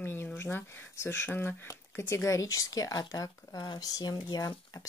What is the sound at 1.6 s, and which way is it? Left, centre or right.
Speech, left.